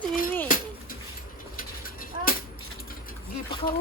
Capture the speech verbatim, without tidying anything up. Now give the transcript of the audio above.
Si Mimi. Gi pakaon.